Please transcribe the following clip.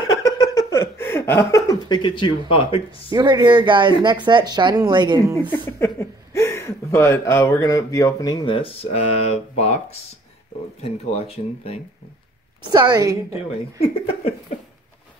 Pikachu box. You heard it here, guys. Next set, Shining Leggings. But we're going to be opening this box, pin collection thing. Sorry. What are you doing?